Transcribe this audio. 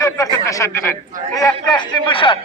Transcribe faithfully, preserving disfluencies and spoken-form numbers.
আপনাকে প্রেসার দিবেন। এই একটা এক্সটিংগুইশার।